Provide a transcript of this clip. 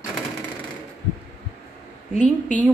Limpinho.